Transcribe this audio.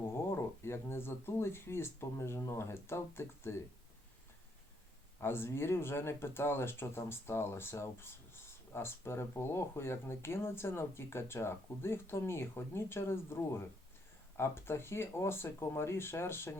Вгору, як не затулить хвіст поміж ноги та втекти. А звірі вже не питали, що там сталося, а з переполоху, як не кинуться на втікача, куди хто міг, одні через других. А птахи, оси, комарі, шершені.